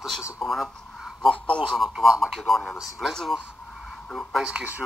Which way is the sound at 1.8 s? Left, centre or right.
Centre.